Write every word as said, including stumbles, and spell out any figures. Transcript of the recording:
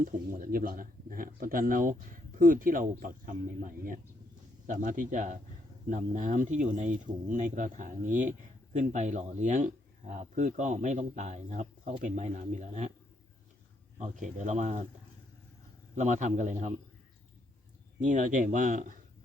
ถุงหมดเรียบร้อยแล้วนะฮะเพราะฉะนั้นเราพืชที่เราปักชำใหม่ๆเนี่ย สามารถที่จะนำน้ำที่อยู่ในถุงในกระถางนี้ขึ้นไปหล่อเลี้ยงพืชก็ไม่ต้องตายนะครับเขาก็เป็นไม้น้ำอยู่แล้วนะฮะ โอเค เดี๋ยวเรามา เรามาทำกันเลยนะครับ นี่เราจะเห็นว่า